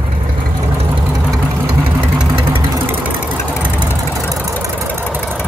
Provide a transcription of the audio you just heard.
(no speech)